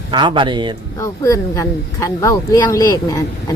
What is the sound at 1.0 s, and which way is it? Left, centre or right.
Speech, centre.